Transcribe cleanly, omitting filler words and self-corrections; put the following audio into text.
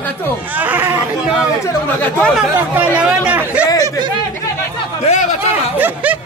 Wana bakala wana.